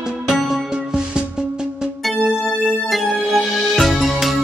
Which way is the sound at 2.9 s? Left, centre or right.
Centre.